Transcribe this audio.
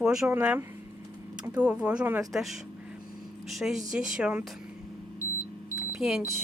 Było włożone też 65.